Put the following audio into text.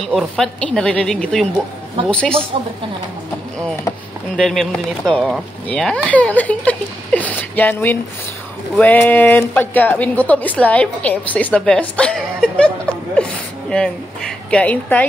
Orphan. Eh, naririnig ito yung boses. Voice over ka na lang, mami. Oh. And then, meron din ito. Oh. Yan. Yan, when gutom is life, KFC is the best. Yan. Kain tayo.